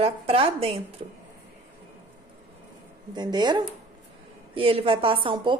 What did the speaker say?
Pra dentro. Entenderam? E ele vai passar um pouco.